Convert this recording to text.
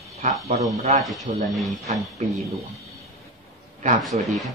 พระบรมราชชนนีพันปีหลวง กราบสวัสดีท่าน